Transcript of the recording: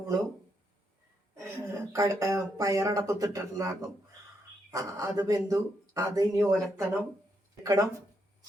പയറടപ്പത്തിട്ടിട്ടുണ്ടായിരുന്നു, അത് വെന്തു. അത് ഇനി ഒലത്തണം, വെക്കണം.